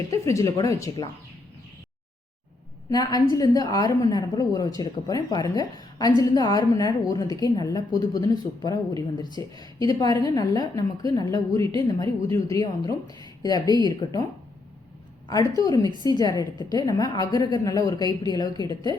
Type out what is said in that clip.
எடுத்து ஃப்ரிட்ஜில் கூட வச்சுக்கலாம். நான் 5லேருந்து 6 மணி நேரம் போல் ஊற வச்சுருக்க போகிறேன். பாருங்கள், 5லேருந்து 6 மணி நேரம் ஊறினதுக்கே நல்லா புது புதுன்னு சூப்பராக ஊறி வந்துருச்சு. இது பாருங்கள், நல்லா நமக்கு நல்லா ஊறிட்டு இந்த மாதிரி உதிரி உதிரியாக வந்துடும். இது அப்படியே இருக்கட்டும். அடுத்து ஒரு மிக்சி ஜார் எடுத்துகிட்டு நம்ம அகரகர் நல்லா ஒரு கைப்பிடி அளவுக்கு எடுத்து